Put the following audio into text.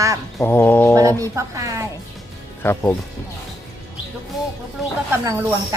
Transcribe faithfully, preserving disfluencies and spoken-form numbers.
ม โอ้ บารมีพ่อพาย ครับผม ลูกๆลูกๆก็กำลังรวมกัน